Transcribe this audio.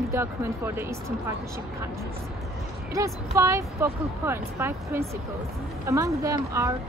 Document for the Eastern Partnership countries. It has five focal points, five principles. Among them are